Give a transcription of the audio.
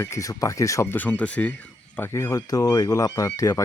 কিছু পাখির শব্দ শুনতেছি। পাখি হয়তো এগুলো আপনার টিয়া পাখি।